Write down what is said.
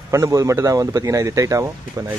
பண்ணும்போது மட்டும் தான் வந்து பார்த்தீங்கன்னா இது டைட் ஆகும். இப்போ நான்